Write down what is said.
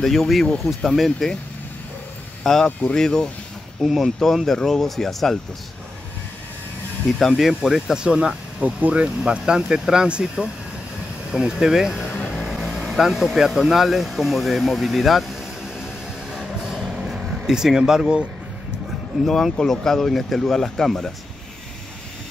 Donde yo vivo justamente ha ocurrido un montón de robos y asaltos. Y también por esta zona ocurre bastante tránsito, como usted ve, tanto peatonales como de movilidad. Y sin embargo, no han colocado en este lugar las cámaras.